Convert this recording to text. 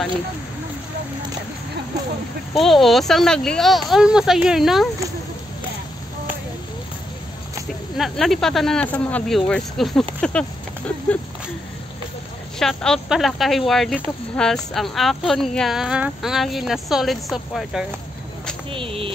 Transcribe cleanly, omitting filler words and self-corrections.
Kami. Oo, sang nagli, oh, almost a year na. Nalipatan na na sa mga viewers ko. Shout out pala kay Warly Tomas, ang akin na solid supporter. Hey.